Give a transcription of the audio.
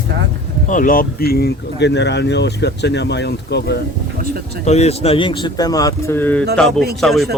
Tak? O lobbying, generalnie o oświadczenia majątkowe. Oświadczenia. To jest największy temat tabu w No, lobbying i całej Polsce.